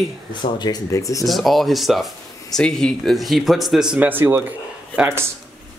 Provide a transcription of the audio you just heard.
This is all Jason Biggs' stuff? This is all his stuff. See, he puts this messy look X.